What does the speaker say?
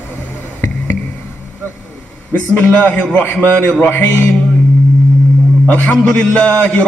بسم الله الرحمن الرحيم. الحمد لله.